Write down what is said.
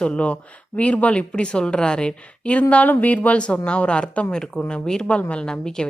சொல்லும், பீர்பால் இப்படி சொல்கிறாரு, இருந்தாலும் பீர்பால் சொன்னால் ஒரு அர்த்தம் இருக்குன்னு பீர்பால் மேலே நம்பிக்கை.